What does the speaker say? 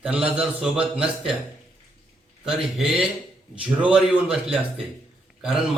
त्यांना जर सोबत नसत्या तर हे झिरोवर येऊन बसले असते, कारण.